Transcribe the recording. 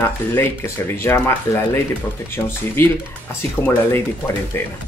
Ley que se le llama la Ley de Protección Civil, así como la Ley de Cuarentena.